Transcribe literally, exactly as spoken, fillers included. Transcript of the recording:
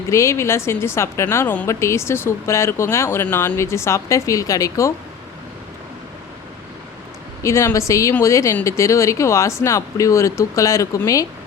கிரேவிலாம் செஞ்சு சாப்பிட்டோன்னா ரொம்ப டேஸ்ட்டு சூப்பராக இருக்குங்க. ஒரு நான்வெஜ் சாப்பிட்ட ஃபீல் கிடைக்கும். இது நம்ம செய்யும் போதே ரெண்டு தெரு வரைக்கும் வாசனை அப்படி ஒரு தூக்கலாக இருக்குமே.